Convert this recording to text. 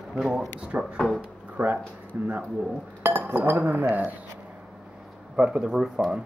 Little structural crack in that wall. But other than that, about to put the roof on.